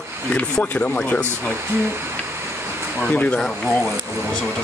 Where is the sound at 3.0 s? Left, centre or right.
Centre.